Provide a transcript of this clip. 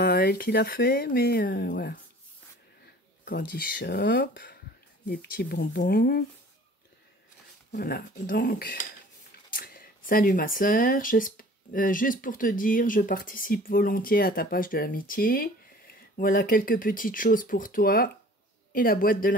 Elle qui l'a fait, mais voilà. Candy Shop, des petits bonbons. Voilà, donc, salut ma sœur, juste pour te dire, je participe volontiers à ta page de l'amitié. Voilà quelques petites choses pour toi et la boîte de